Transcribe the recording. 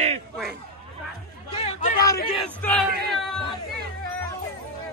Wait. I'm about to get started.